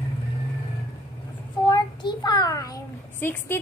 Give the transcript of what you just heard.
45. 60.